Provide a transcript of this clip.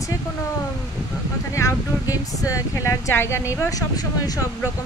কোনো কথা নেই, আউটডোর গেমস খেলার জায়গা নেই বা সব সময় সব রকম।